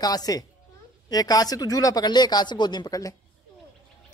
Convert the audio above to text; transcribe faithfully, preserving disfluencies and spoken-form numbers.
हाथ से, एक हाथ से तू झूला पकड़ ले, एक हाथ से गोदी में पकड़ ले।